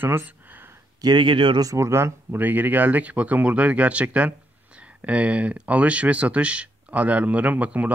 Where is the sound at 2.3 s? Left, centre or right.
Right.